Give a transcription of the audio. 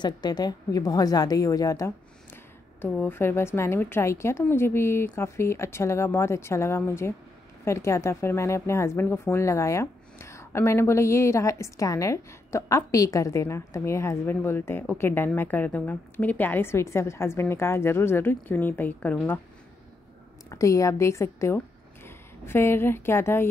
सकते थे, ये बहुत ज़्यादा ही हो जाता। तो फिर बस मैंने भी ट्राई किया तो मुझे भी काफ़ी अच्छा लगा, बहुत अच्छा लगा मुझे। फिर क्या था, फिर मैंने अपने हस्बैंड को फ़ोन लगाया और मैंने बोला ये रहा स्कैनर, तो आप पे कर देना। तो मेरे हस्बैंड बोलते हैं ओके डन, मैं कर दूँगा। मेरे प्यारे स्वीट से हस्बैंड ने कहा ज़रूर ज़रूर, क्यों नहीं पे करूँगा। तो ये आप देख सकते हो। फिर क्या था।